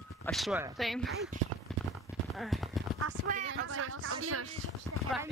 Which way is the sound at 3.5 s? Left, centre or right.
Right.